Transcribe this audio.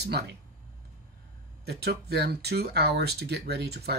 Money. It took them 2 hours to get ready to 5.